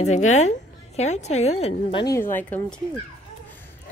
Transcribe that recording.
Is it good? Carrots are good. And bunnies like them too.